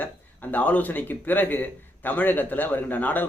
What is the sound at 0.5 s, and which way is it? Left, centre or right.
A man's voice, centre.